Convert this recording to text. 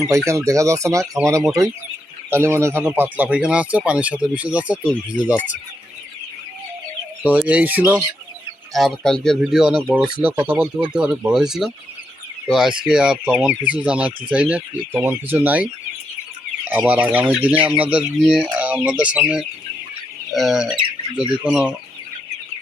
পায়খানা দেখা যাচ্ছে না খামারে মোটেই, তাহলে মনে করেন পাতলা পায়খানা আসছে, পানির সাথে মিশে যাচ্ছে, তুষ ভিজে যাচ্ছে। তো এই ছিল। আর কালকের ভিডিও অনেক বড় ছিল, কথা বলতে বলতে অনেক বড় হয়েছিল। তো আজকে আর তেমন কিছু জানাতে চাই না, তেমন কিছু নাই। আবার আগামী দিনে আপনাদের নিয়ে আপনাদের সামনে যদি কোনো।